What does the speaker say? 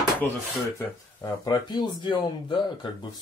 Тоже все это пропил сделан, да, как бы.